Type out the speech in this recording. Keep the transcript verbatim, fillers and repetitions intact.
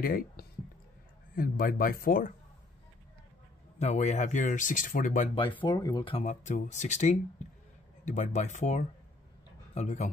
eight and divide by four. Now we have here sixty-four divided by four, it will come up to sixteen. Divide by four, that'll become